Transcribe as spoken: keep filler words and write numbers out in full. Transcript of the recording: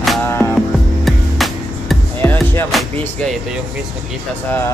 Um, ayan na siya, may base guys. Ito yung base nakita sa.